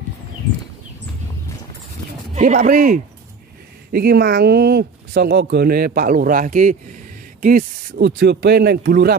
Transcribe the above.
Iki Pak Pri. Iki mang saka gone Pak Lurah iki ujube ning Bu Lurah.